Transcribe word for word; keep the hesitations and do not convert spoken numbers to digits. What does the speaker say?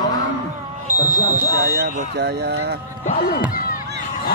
Bos Jaya, Bos Jaya. Bayu.